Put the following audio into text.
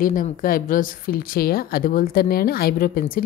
നമുക്ക് ഐബ്രോസ് ഫിൽ ചെയ്യുക. അതുപോലെ തന്നെയാണ് ഐബ്രോ പെൻസിൽ.